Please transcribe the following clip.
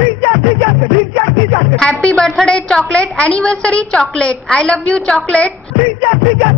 Happy birthday chocolate, anniversary chocolate, I love you chocolate.